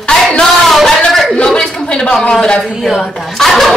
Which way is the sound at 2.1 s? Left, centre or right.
Centre.